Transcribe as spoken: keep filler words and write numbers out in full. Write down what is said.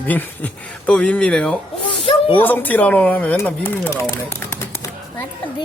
민미, 또 민미네요. 오성 티라노 하면 맨날 민미가 나오네. 맞아.